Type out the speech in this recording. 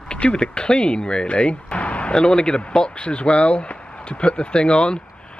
Could do with a clean, really. And I want to get a box as well to put the thing on.